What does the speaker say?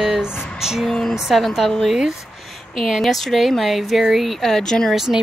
Is June 7th, I believe, and yesterday my very generous neighbor